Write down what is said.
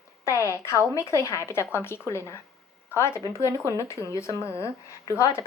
แต่เขาไม่เคยหายไปจากความคิดคุณเลยนะ เขาอาจจะเป็นเพื่อนที่คุณนึกถึงอยู่เสมอ หรือเขาอาจจะ